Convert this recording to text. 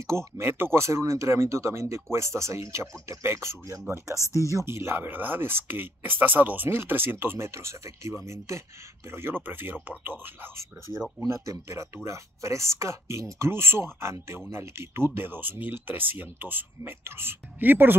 Me tocó hacer un entrenamiento también de cuestas ahí en Chapultepec, subiendo al castillo, y la verdad es que estás a 2300 metros efectivamente, pero yo lo prefiero por todos lados. Prefiero una temperatura fresca, incluso ante una altitud de 2300 metros. Y por